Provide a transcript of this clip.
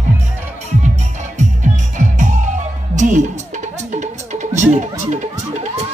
D J.